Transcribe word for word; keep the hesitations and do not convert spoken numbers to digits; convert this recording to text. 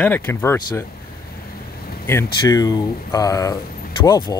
Then it converts it into uh, twelve volt.